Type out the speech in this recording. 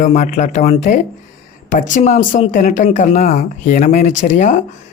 మాట్లాడటం అంటే పచ్చి మాంసం తినటం కన్నా హీనమైన చర్య.